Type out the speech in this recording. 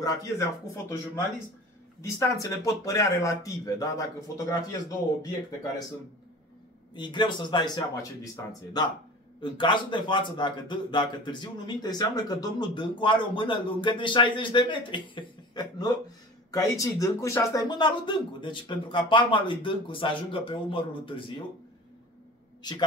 Fotografieze, am făcut fotojurnalism, distanțele pot părea relative, da? Dacă fotografiezi două obiecte care sunt... E greu să-ți dai seama ce distanță e, da. În cazul de față, dacă Târziu nu minte, înseamnă că domnul Dâncu are o mână lungă de 60 de metri. Nu? Că aici e Dâncu și asta e mâna lui Dâncu. Deci pentru ca palma lui Dâncu să ajungă pe umărul lui Târziu și ca